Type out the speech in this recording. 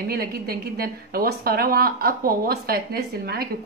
جميلة جدا جدا، الوصفة روعه، أقوى وصفه هتنزل معاكي.